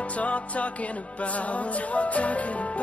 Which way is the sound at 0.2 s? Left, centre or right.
Left.